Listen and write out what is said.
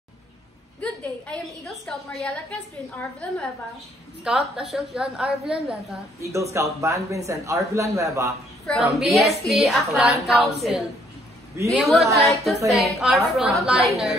Good day, I am Eagle Scout Mariela Catherine R. Villanueva. Scout Dashel John R. Villanueva. Eagle Scout Van Vincent R. Villanueva from BSP Aklan Council. We would like to thank our frontliners.